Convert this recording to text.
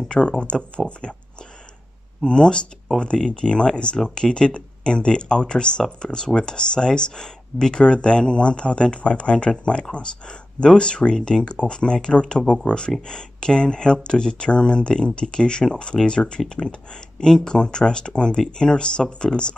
Of the fovea. Most of the edema is located in the outer subfields with size bigger than 1500 microns. Those reading of macular topography can help to determine the indication of laser treatment. In contrast, when the inner subfields